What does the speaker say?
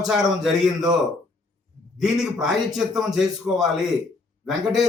అపచారం జరిగిందో దీనికి ప్రాయశ్చిత్తం చేసుకోవాలి.